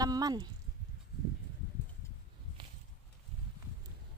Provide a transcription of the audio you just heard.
ลำมัน